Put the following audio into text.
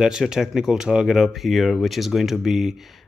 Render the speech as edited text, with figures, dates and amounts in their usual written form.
That's your technical target up here, which is going to be